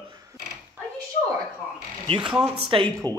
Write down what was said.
Are you sure I can't? You can't staple.